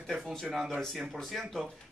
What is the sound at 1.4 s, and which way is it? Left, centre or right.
Speech, centre.